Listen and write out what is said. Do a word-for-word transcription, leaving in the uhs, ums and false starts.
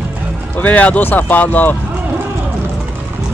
O vereador safado lá, ó.